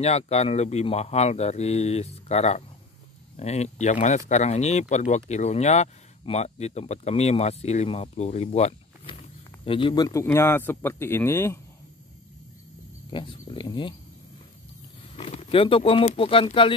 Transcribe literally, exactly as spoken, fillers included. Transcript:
Akan lebih mahal dari sekarang. Ini, yang mana sekarang ini per dua kilonya di tempat kami masih lima puluh ribuan. Jadi bentuknya seperti ini. Oke, seperti ini. Oke, untuk pemupukan kali